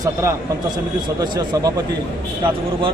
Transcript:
17 पंचायत समिती सदस्य, सभापती, त्याचबरोबर.